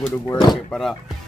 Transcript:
Good work kay para.